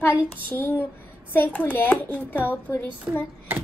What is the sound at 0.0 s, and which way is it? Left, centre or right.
A child's voice, left.